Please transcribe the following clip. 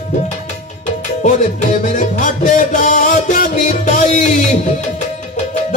ওরে প্রেমের ঘাটে রাজা নিতাই।